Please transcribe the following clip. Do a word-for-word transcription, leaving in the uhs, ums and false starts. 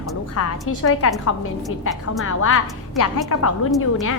ของลูกค้าที่ช่วยกันคอมเมนต์ feedback เข้ามาว่าอยากให้กระเป๋ารุ่น U เนี้ย